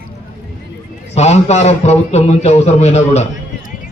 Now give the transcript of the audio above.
సహకారం ప్రభుత్వం నుంచి అవసరమైనా కూడా.